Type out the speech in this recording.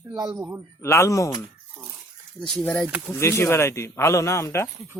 লালমোহন। লালমোহন। দেশি ভ্যারাইটি, খুব দেশি ভ্যারাইটি, ভালো না আমটা?